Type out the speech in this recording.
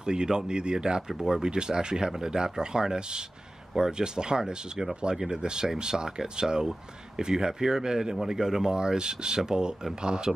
You don't need the adapter board. We just actually have an adapter harness, or just the harness is going to plug into this same socket. So if you have Pyramid and want to go to Mars, simple and possible.